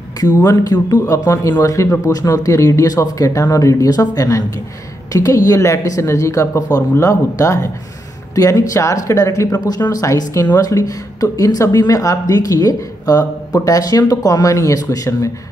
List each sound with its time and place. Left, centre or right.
0.2 s speech: left